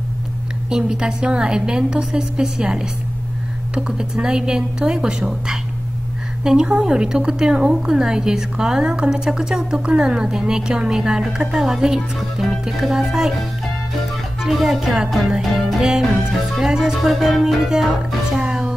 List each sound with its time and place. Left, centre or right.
0.7 s a woman's voice: centre
14.4 s music: centre
15.3 s music: centre